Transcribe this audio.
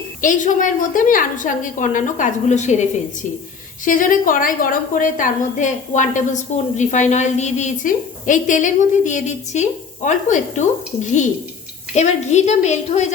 এই সময়ের মধ্যে আমি আনুষঙ্গিক অন্যান্য কাজগুলো সেরে ফেলছি। সেজন্য কড়াই গরম করে তার মধ্যে 1 table spoon refine oil দিয়ে দিয়েছি। এই তেলের মধ্যে দিয়ে দিচ্ছি অল্প একটু ঘি। এবার ঘিটা মেল্ট হয়ে।